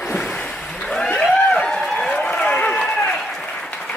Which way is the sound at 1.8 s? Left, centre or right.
Centre.